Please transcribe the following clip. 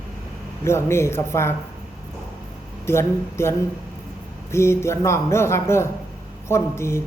เรื่องนี้ก็ฝาก เตือนพี่เตือนน้องเด้อครับเด้อ คนที่